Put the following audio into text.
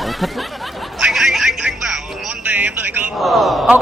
Thích lắm. Anh bảo ngon về em đợi cơm. Ok.